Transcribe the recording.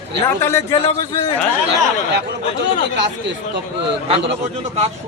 না তাহলে জেলা অফিসে। এখনো পর্যন্ত কি কাজ এখনো পর্যন্ত কাজ।